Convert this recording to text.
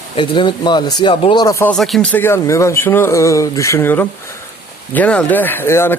Edremit Mahallesi. Ya buralara fazla kimse gelmiyor. Ben şunu düşünüyorum. Genelde yani.